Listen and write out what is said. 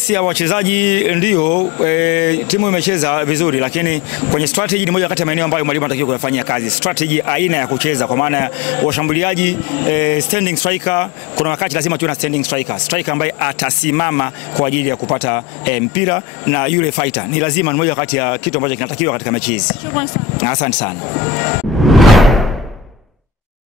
Ya wachezaji ndio, timu imecheza vizuri, lakini kwenye strategy ni moja kati ya maeneo ambayo mwalimu anatakiwa kuyafanyia kazi. Strategy, aina ya kucheza, kwa maana ya washambuliaji, standing striker. Kuna wakati lazima tuwe na standing striker, striker ambaye atasimama kwa ajili ya kupata mpira na yule fighter ni lazima, ni moja kati ya kitu ambacho kinatakiwa katika mechi hizi. Shukrani sana. Asante sana.